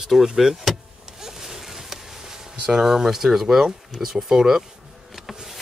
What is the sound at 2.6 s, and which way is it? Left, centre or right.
Speech, centre.